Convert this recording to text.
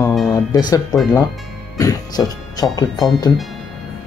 Dessert போயிடலாம். So chocolate fountain.